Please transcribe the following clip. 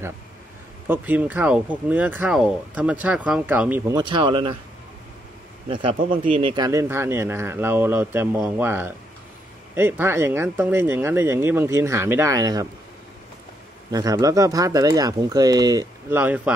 ครับ พวกพิมพ์เข้าพวกเนื้อเข้าธรรมชาติความเก่ามีผมก็เช่าแล้ว นะครับเพราะบางทีในการเล่นพระเนี่ยนะฮะเราจะมองว่า เอ๊ะพระอย่างนั้นต้องเล่นอย่างนั้นได้อย่างนี้บางทีหาไม่ได้นะครับ แล้วก็พระแต่ละอย่างผมเคยเล่าให้ฟัง